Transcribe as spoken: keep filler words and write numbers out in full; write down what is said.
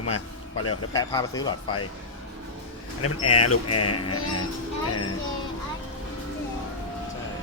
มาไปเร็วเดี๋ยวแปะพาไปซื้อหลอดไฟ อันนี้มันแอร์ลูกแอร์แอร์แอร์แอร์ ใช่